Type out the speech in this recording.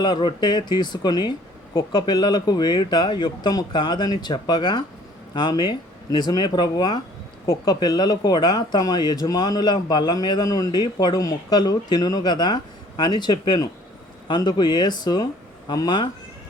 రొట్టె తీసుకొని కుక్క పిల్లలకు వేయుట యుక్తము కాదని చెప్పగా, ఆమె, నిజమే ప్రభువా, కుక్క పిల్లలు కూడా తమ యజమానుల బల్ల మీద నుండి పడు ముక్కలు తినును గదా అని చెప్పెను. అందుకు యేసు, అమ్మా,